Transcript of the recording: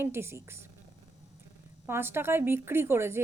96। 5 টাকায় বিক্রি করেছে।